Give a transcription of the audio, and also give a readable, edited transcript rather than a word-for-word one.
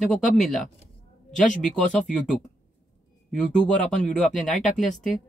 को कब मिला? Just because of YouTube. यूट्यूबवर आपण व्हिडिओ आपले नाही टाकले असते.